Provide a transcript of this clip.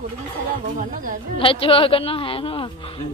Lại chưa có nó hay nó.